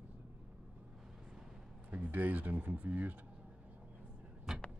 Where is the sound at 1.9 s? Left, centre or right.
Right.